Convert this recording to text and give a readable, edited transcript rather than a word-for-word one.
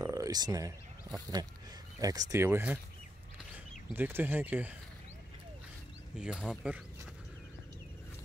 इसने अपने एग्स दिए हुए हैं। देखते हैं कि यहाँ पर।